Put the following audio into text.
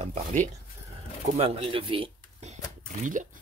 En parler. Comment enlever l'huile?